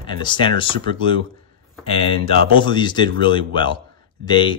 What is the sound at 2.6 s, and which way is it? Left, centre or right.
A man's voice, centre.